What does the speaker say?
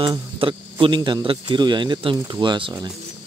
Truk kuning dan truk biru ya, ini tim 2 soalnya.